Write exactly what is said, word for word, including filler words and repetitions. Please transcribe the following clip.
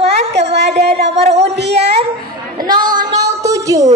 Kepada nomor undian nol nol tujuh.